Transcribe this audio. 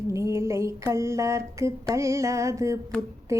நீலை கள்ளார்க்கு தள்ளாது புத்தே.